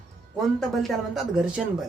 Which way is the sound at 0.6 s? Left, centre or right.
Centre.